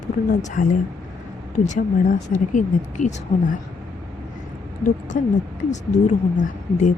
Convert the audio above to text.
पूर्ण झाल्या, तुझ्या मनासारखे नक्कीच होणार. दुःख नक्कीच दूर होणार. देव.